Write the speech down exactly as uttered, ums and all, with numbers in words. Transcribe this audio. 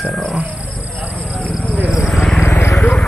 Pero.